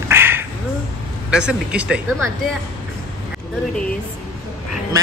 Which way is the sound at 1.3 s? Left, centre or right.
Centre.